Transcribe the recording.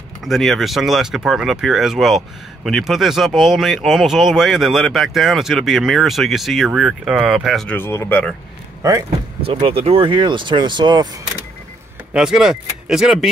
Then you have your sunglass compartment up here as well. When you put this up almost all the way and then let it back down, it's going to be a mirror so you can see your rear passengers a little better. All right, let's open up the door here. Let's turn this off. Now it's gonna be